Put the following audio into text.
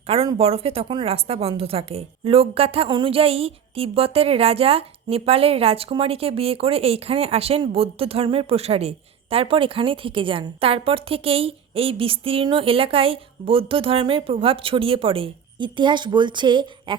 কারণ বরফে তখন রাস্তা বন্ধ থাকে। লোকগাথা অনুযায়ী তিব্বতের রাজা নেপালের রাজকুমারীকে বিয়ে করে এইখানে আসেন বৌদ্ধ ধর্মের প্রসারে, তারপর এখানে থেকে যান। তারপর থেকেই এই বিস্তীর্ণ এলাকায় বৌদ্ধ ধর্মের প্রভাব ছড়িয়ে পড়ে। ইতিহাস বলছে।